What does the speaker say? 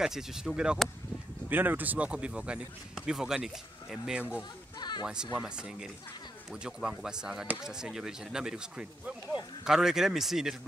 Kati ekyo kitugerako bino nabituusibwako Biva Organic. Biva Organic Emengo wansi w'amasengere, ojja okuba nga obasanga. Dr. Senjobe Richard, namba eri ku screen. Katulekere emisinde.